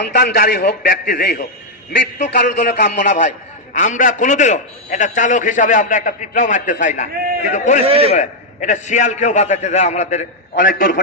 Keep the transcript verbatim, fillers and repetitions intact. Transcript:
সন্তান জারি হোক, ব্যক্তি যেই হোক, মৃত্যু কারোর জন্য কাম্য না ভাই। আমরা কোনোদিনও এটা চালক হিসাবে আমরা একটা পিঁপড়াও মারতে চাই না, কিন্তু পরিস্থিতি বলে এটা শিয়ালকেও বাঁচাতে যায় আমাদের অনেক দুর্ঘটনা।